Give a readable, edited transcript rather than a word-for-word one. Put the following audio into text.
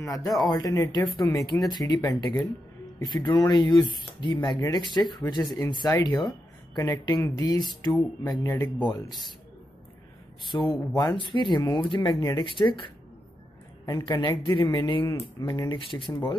Another alternative to making the 3D pentagon, if you don't want to use the magnetic stick which is inside here, connecting these two magnetic balls. So once we remove the magnetic stick and connect the remaining magnetic sticks and balls.